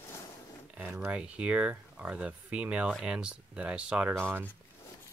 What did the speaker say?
And right here are the female ends that I soldered on.